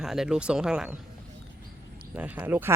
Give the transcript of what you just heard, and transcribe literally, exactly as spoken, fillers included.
ค่ะเดี๋ยวรูปทรงข้างหลัง นะคะลูกค้า